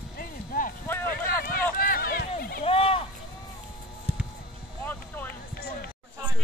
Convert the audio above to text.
Aiden back. Aiden back.